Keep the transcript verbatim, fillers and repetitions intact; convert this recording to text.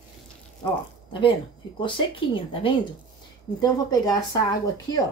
Ó, tá vendo? Ficou sequinha, tá vendo? Então, eu vou pegar essa água aqui, ó.